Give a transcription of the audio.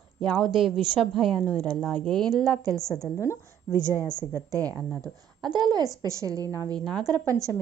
ಯಾವುದೇ ವಿಷ ಭಯನೂ ಇರಲ್ಲ, ಎಲ್ಲ ಕೆಲಸದಲ್ಲೂ ವಿಜಯ ಸಿಗುತ್ತೆ ಅನ್ನೋದು. ಅದರಲ್ಲೂ ಎಸ್ಪೆಷಲಿ ನಾವು ಈ ನಾಗರ ಪಂಚಮಿ.